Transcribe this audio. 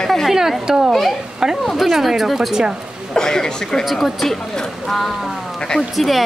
ひなと、あれ？ひなの色こっちや。こっちこっち。こっちで。